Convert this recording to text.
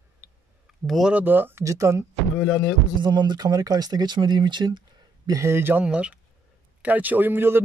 Bu arada cidden böyle hani uzun zamandır kamera karşısına geçmediğim için bir heyecan var. Gerçi oyun videoları